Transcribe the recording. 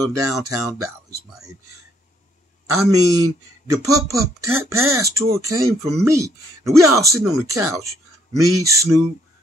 Downtown Dallas, man. I mean, the Puff Puff Pass tour came from me. And we all sitting on the couch. Me, Snoop,